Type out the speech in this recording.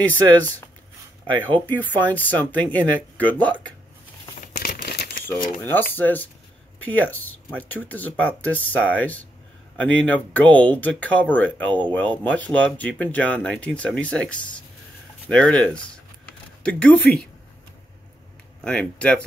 He says, I hope you find something in it. Good luck. So, and else says, P.S. My tooth is about this size. I need enough gold to cover it. LOL. Much love, Jeepin' John, 1976. There it is. The Goofy. I am definitely